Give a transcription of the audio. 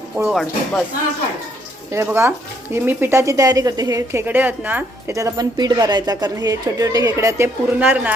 ओळू काढतो बस. हे बघा, हे मी पिठाची तयारी करते. हे खेकडे आहेत ना, त्याच्यात आपण पीठ भरायचा, कारण हे छोटे छोटे खेकडे आहेत, ते पुरणार नाही.